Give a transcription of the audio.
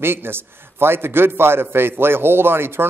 meekness. Fight the good fight of faith. Lay hold on eternal